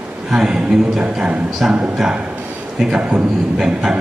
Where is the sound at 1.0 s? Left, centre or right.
Right.